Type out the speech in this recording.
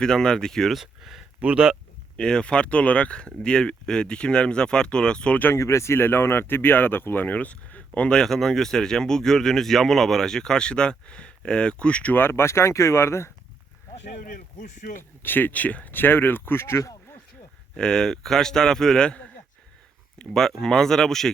Fidanlar dikiyoruz. Burada farklı olarak diğer dikimlerimizden farklı olarak solucan gübresiyle Leonard'ı bir arada kullanıyoruz. Onu da yakından göstereceğim. Bu gördüğünüz Yamula Barajı. Karşıda Kuşçu var. Başka hangi köy vardı? Çevril, Kuşçu. Çevril, Kuşçu. Karşı tarafı öyle. Manzara bu şekilde.